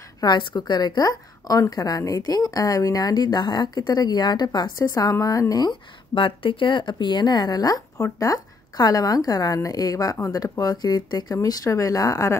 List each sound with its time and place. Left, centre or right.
0.2 s a woman's voice: left
5.7 s a woman's voice: left